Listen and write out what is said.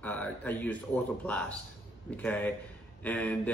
I used Orthoplast, okay? And